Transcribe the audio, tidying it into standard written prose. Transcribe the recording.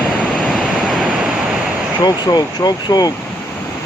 Çok soğuk, çok soğuk.